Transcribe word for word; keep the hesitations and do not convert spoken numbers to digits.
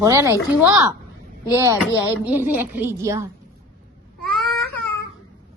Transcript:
ભલે નહીં થયું હો. લે, બે બે નીકળી ગયા.